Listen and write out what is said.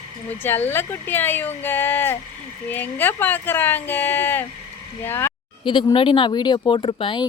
உங்க செல்லக்குட்டியா இவங்க எங்கே பார்க்குறாங்க? இதுக்கு முன்னாடி நான் வீடியோ போட்டிருப்பேன்.